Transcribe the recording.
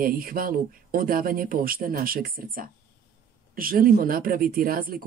I hvalu, odavanje pošte našeg srca. Želimo napraviti razliku.